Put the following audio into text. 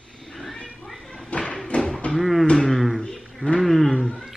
Mmm. Mmm.